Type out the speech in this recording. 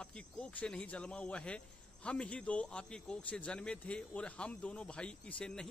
आपकी कोख से नहीं जन्मा हुआ है, हम ही दो आपकी कोख से जन्मे थे और हम दोनों भाई इसे नहीं।